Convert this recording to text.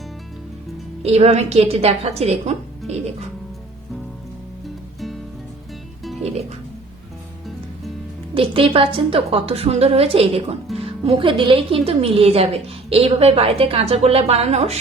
এইভাবে কেটে দেখাচ্ছি, দেখুন, এই দেখুন, এই দেখুন, দেখতেই পাচ্ছেন তো কত সুন্দর হয়েছে। এই দেখুন, মুখে দিলেই কিন্তু মিলিয়ে যাবে। এইভাবে বাড়িতে কাঁচাগোল্লা বানানোর।